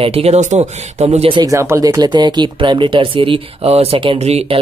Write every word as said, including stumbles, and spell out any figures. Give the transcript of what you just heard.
ठीक है दोस्तों, तो हम लोग जैसे एग्जांपल देख लेते हैं कि प्राइमरी, टर्शियरी और सेकेंडरी।